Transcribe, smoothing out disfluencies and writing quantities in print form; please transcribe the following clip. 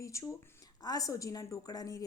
છું. આ સોજીના ઢોકળાની.